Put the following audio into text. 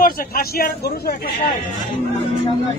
খাসি আর গরু 160।